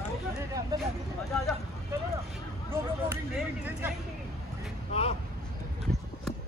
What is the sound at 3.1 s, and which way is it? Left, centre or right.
Speech, centre.